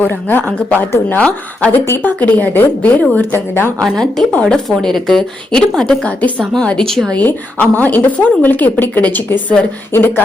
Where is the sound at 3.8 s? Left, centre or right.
Centre.